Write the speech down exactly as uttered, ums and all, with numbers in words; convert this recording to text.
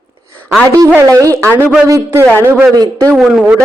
அடிகளை அனுபவித்து அனுபவித்து உன் உடல்.